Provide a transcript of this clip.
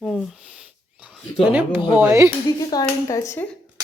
মানে ভয়। এদিকে কারেন্ট আছে।